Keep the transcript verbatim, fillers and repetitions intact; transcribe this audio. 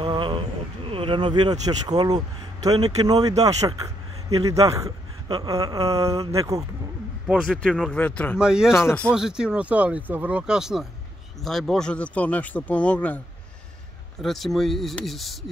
Renovirat će školu. To je neki novi dašak ili dah a, a, a, nekog pozitivnog vetra. Ma jeste talasa. Pozitivno to, ali to vrlo kasno je. Daj Bože da to nešto pomogne. Recimo iz, iz,